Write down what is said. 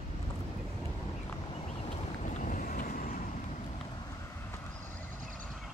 (no speech)